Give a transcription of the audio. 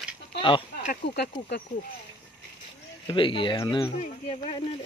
ᱚ᱾ ᱠᱟᱠᱩ, ᱠᱟᱠᱩ, ᱠᱟᱠᱩ᱾ ᱦᱮᱵᱮᱡ ᱜᱮᱭᱟ ᱚᱱᱟ᱾ ᱦᱮᱵᱮᱡ ᱜᱮᱭᱟ ᱵᱟ, ᱚᱱᱟ